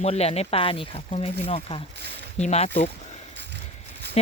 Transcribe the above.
หมดแล้วในป่านี่ค่ะพ่อแม่พี่น้องค่ะ หิมะตก